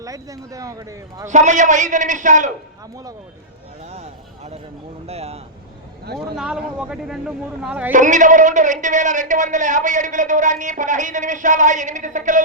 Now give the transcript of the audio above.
Light తెంగుతే ఒకటి. సమయం 5 నిమిషాలు. ఆ మూలకు ఒకటి. ఆడ మూడు ఉన్నాయా? 3 4 1 2 3 4 5. 9వ రౌండ్ 2250 అడుగుల దూరాన్ని 15 నిమిషాల 8 సెకండ్ల.